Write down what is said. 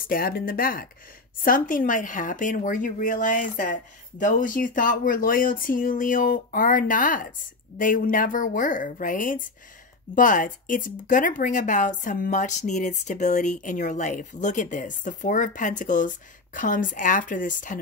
Stabbed in the back. Something might happen where you realize that those you thought were loyal to you, Leo, are not. They never were, right? But it's going to bring about some much needed stability in your life. Look at this. The Four of Pentacles comes after this Ten.